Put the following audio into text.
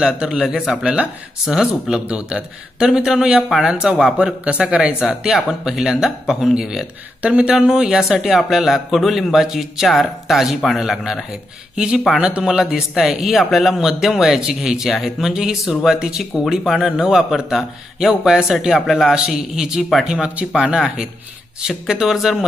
तर लगेच आपल्याला सहज उपलब्ध होतात. तर मित्रांनो, या पानांचा वापर कसा करायचा ते आपण पहिल्यांदा पाहून घेऊयात. तर मित्रांनो, यासाठी आपल्याला कडुलिंबाची 4 ताजी पानं लागणार आहेत. ही जी पानं तुम्हाला दिसत आहे ही आपल्याला मध्यम वयाची घ्यायची आहेत, म्हणजे ही सुरुवातीची कोवळी पानं न वापरता या उपायासाठी आपल्याला अशी ही जी पाठीमागची पानं आहेत, शक्यतोवर जर